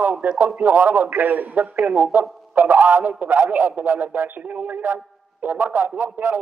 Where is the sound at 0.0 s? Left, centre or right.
Right.